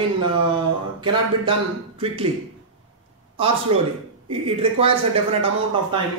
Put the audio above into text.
Cannot be done quickly or slowly. It requires a definite amount of time.